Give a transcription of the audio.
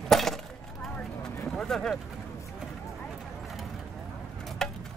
Where'd that hit?